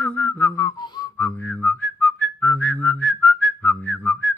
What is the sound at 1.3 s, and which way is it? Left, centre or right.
Whistling, left.